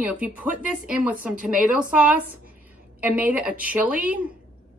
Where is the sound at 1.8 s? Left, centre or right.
Centre.